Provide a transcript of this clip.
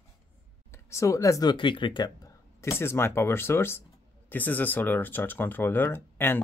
So let's do a quick recap. This is my power source, this is a solar charge controller, and